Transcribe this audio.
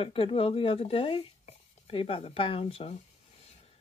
At Goodwill the other day. Pay by the pound, so.